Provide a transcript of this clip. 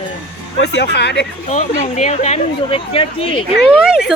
โอ้ยเสียวขาเด็ก โต๊ะหม่องเดียวกันอยู่กับเจ้าจี้ อุ้ย